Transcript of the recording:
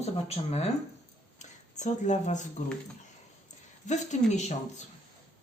Zobaczymy, co dla Was w grudniu. Wy w tym miesiącu.